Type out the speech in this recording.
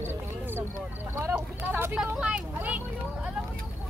Sabi ko nga, wait! Alam mo yung